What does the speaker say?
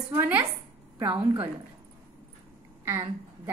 This one is brown color and